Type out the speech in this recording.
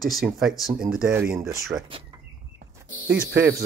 Disinfectant in the dairy industry. These pavers